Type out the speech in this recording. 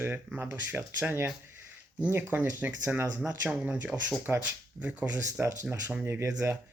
Ma doświadczenie, niekoniecznie chce nas naciągnąć, oszukać, wykorzystać naszą niewiedzę.